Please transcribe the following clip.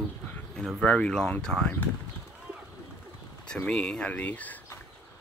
In a very long time. To me, at least.